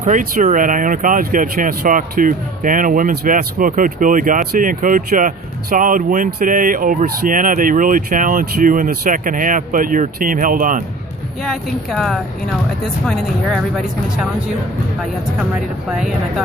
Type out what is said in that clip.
Kreitzer at Iona College got a chance to talk to Diana women's basketball coach Billy Godsey. And Coach, solid win today over Siena. They really challenged you in the second half, but your team held on. Yeah, I think, at this point in the year, everybody's going to challenge you. You have to come ready to play, and I thought